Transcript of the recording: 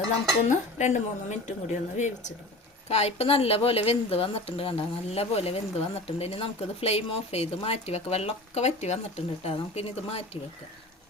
നമുക്കൊന്ന് 2-3 മിനിറ്റും കൂടി ഒന്ന് വേവിച്ചെടുക്കാം. കായ്പ് നല്ലപോലെ വെന്ത് വന്നിട്ടുണ്ട് കണ്ടോ, നല്ലപോലെ വെന്ത് വന്നിട്ടുണ്ട്. ഇനി നമുക്കിത് ഫ്ലെയിം ഓഫ് ചെയ്ത് മാറ്റി വെക്കാം. വെള്ളമൊക്കെ വറ്റി വന്നിട്ടുണ്ട് കേട്ടോ. നമുക്കിനി ഇത് മാറ്റി വെക്കാം.